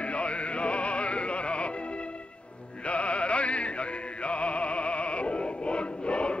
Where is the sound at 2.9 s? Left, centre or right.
Left.